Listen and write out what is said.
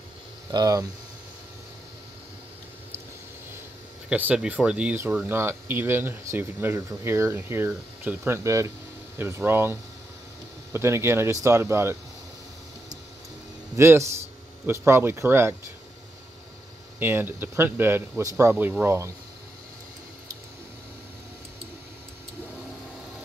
Like I said before, these were not even. So if you measured from here and here to the print bed, it was wrong. But then again, I just thought about it. This was probably correct, and the print bed was probably wrong.